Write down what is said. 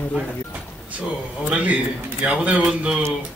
So ಅವರಲ್ಲಿ ಯಾವುದೇ ಒಂದು.